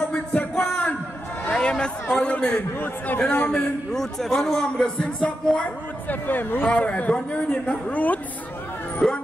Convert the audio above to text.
With Saquon. Yeah, oh, you mean? Roots FM. You know what I mean? Roots FM. One want me to sing something more? Roots FM. Roots All right, run your name now. Roots. Run.